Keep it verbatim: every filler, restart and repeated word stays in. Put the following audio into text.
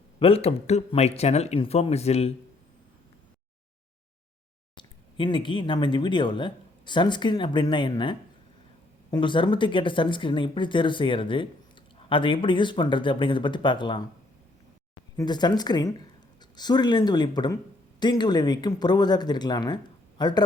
Welcome to my channel Info Missile. இன்றைக்கி நம்ம இந்த வீடியோவில் சன்ஸ்கிரீன் அப்படின்னா என்ன, உங்கள் சருமத்துக்கு ஏற்ற சன்ஸ்கிரீனை எப்படி தேர்வு செய்கிறது, அதை எப்படி யூஸ் பண்ணுறது அப்படிங்கிறத பற்றி பார்க்கலாம். இந்த சன்ஸ்கிரீன் சூரியனிலிருந்து வெளிப்படும் தீங்கு விளைவிக்கும் புற ஊதா கதிர்களான அல்ட்ரா.